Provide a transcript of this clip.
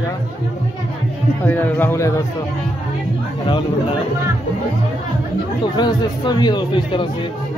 और इधर राहुल है दोस्तों, राहुल बंदा है। तो फ्रेंड्स सभी है दोस्तों इस तरह से।